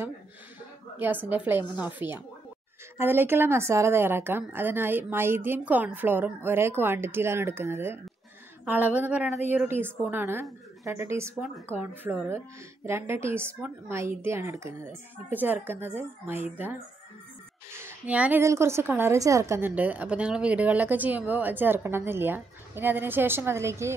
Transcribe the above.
ഗ്യാസിന്റെ ഫ്ലെയിം ഒന്ന് ഓഫ് ചെയ്യാം. അതിലേക്കുള്ള മസാല തയ്യാറാക്കാം. അതിനായി മൈദയും കോൺഫ്ലോറും ഒരേ ക്വാണ്ടിറ്റിയിലാണ് എടുക്കുന്നത്. അളവ് എന്ന് പറയുന്നത് ഈ ഒരു ടീസ്പൂണാണ്. 2 teaspoon cornflour, 2 teaspoon മൈദയാണ് എടുക്കുന്നത്. ഇപ്പോൾ ചേർക്കുന്നത് മൈദ. ഞാനിതിൽ കുറച്ച് കളറ് ചേർക്കുന്നുണ്ട്. അപ്പോൾ നിങ്ങൾ വീടുകളിലൊക്കെ ചെയ്യുമ്പോൾ അത് ചേർക്കണമെന്നില്ല. ഇനി അതിനുശേഷം അതിലേക്ക്